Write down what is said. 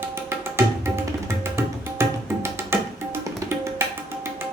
(no speech)